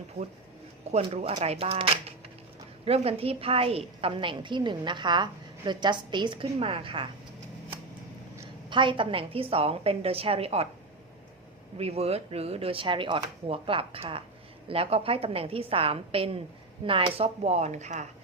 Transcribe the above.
พุธควรรู้อะไรบ้าง เริ่มกันที่ไพ่ตำแหน่งที่ 1 นะคะ The Justice ขึ้นมาค่ะ ไพ่ตำแหน่งที่ 2 เป็น The Chariot Reverse หรือ The Chariot หัวกลับค่ะ แล้วก็ไพ่ตำแหน่งที่ 3 เป็น Nine of Wands ค่ะ